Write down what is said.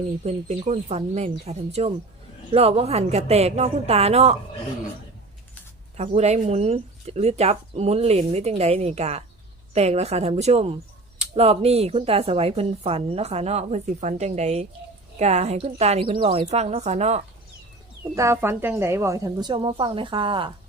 นี่เพิ่นเป็นคนฝันแม่นค่ะท่านผู้ชม รอบว่างหันกะแตกเนาะคุณตาเนาะ ถ้าผู้ใดหมุนหรือจับหมุนเหล่นหรือจังใดนี่กะแตกแล้วค่ะท่านผู้ชม รอบนี้คุณตาไสวเพิ่นฝันเนาะค่ะเนาะเพิ่นสิฝันจังใดกะให้คุณตานี่เพิ่นบอกให้ฟังเนาะค่ะเนาะ คุณตาฝันจังใดบอกให้ท่านผู้ชมมาฟังหน่อยค่ะ